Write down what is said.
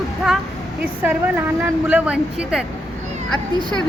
सुद्धा ही सर्व लहान लहान मुलं वंचित आहेत. अतिशय.